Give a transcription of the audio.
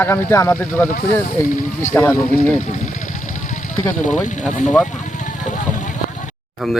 আগামীতে আমাদের যোগাযোগ করে এই বীজটা আমাদের নিয়ে নিতে। ঠিক আছে বড় ভাই, ধন্যবাদ।